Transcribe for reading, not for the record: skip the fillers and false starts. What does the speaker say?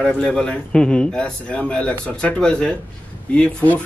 Available हैं। S M L XL set wise है। ये 4।